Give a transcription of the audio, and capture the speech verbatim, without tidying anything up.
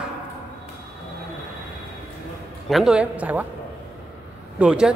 Ngắn thôi em, dài quá. Đổi chân.